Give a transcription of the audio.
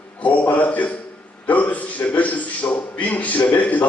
Kooperatif 400 kişiyle, 500 kişiyle, 1000 kişiyle belki daha.